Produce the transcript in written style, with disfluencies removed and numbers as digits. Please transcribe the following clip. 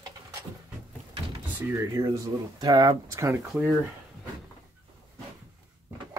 See right here, there's a little tab. It's kind of clear.